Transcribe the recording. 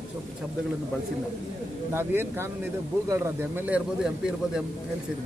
ಶಬ್ದಗಳನ್ನು ಬಳಸಿಲ್ಲ. ನಾವೇನು ಕಾನೂನಿದೆ, ಭೂಗಳ್ಳರು ಅದು MLA ಇರ್ಬೋದು, MP ಇರ್ಬೋದು, MLC ಇರ್ಬೋದು.